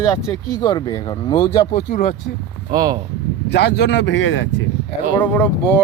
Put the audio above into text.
যাচ্ছে, কি করবে এখন? মৌজা প্রচুর হচ্ছে, ও, যার জন্য ভেঙে যাচ্ছে। এত বড় বড় বট।